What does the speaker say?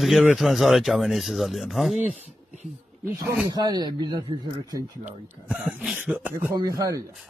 გერ ერთმანეთს არ ეჭამენ ესე ძალიან, ჰა? ის ხო მიხარია ბიძაშვილს რო ჩენჩლავ იქ. ეგ ხო მიხარია.